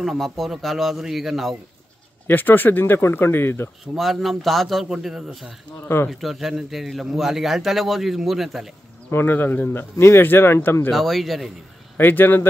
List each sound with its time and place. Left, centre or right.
0.0 s a man's voice: centre
2.2 s speech: left
3.8 s a man's voice: centre
9.1 s speech: left
10.9 s a man's voice: centre
12.0 s speech: left